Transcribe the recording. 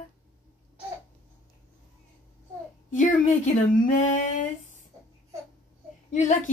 You're making a mess. You're lucky.